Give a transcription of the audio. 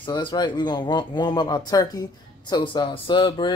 So that's right, we're gonna warm up our turkey, toast our sub bread.